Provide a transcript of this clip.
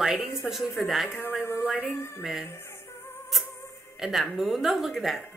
Lighting, especially for that kind of like low lighting, man. And that moon though, look at that.